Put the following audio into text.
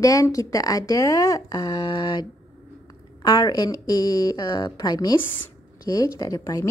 Dan kita ada RNA primase. Okay, kita ada primase.